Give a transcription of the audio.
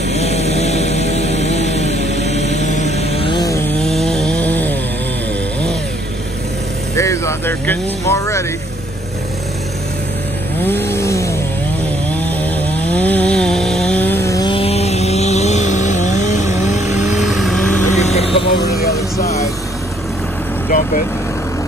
Dave's out there getting some more ready. He's gonna come over to the other side, dump it.